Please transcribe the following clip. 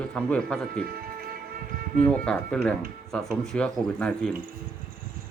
ทำด้วยพลาสติก มีโอกาสเป็นแหล่งสะสมเชื้อโควิด-19